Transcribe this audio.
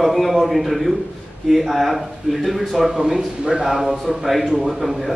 Talking about interview, कि I have little bit shortcomings, but I have also tried to overcome there.